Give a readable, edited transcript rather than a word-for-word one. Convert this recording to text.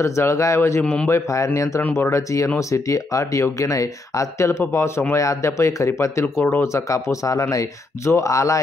जळगावऐवजी Mumbai fire नियंत्रण बोर्डाची NOCT अट योग्य नाही. अत्यल्प पावसामुळे अद्यापही खरीपातील कोरडवाहूचा कापूस आला नाही. जो आला.